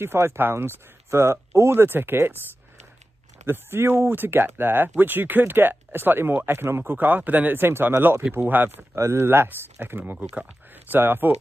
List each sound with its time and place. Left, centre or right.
0.0 s speech: right
3.4 s speech: right
4.1 s speech: right